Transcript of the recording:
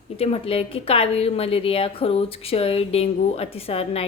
इथे म्हटलं आहे की कावीळ, मलेरिया, खरूज, क्षय, डेंग्यू, अतिसार,